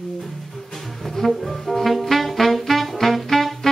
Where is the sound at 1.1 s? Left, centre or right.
Centre.